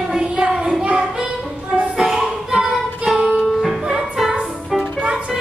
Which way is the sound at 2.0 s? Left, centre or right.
Centre.